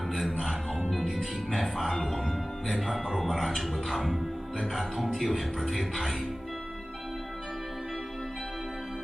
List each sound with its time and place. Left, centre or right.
0.1 s music: centre
1.5 s music: centre
2.8 s speech: centre